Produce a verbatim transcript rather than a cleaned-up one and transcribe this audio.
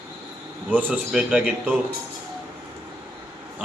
ಘೋಷಿಸಬೇಕಾಗಿತ್ತು.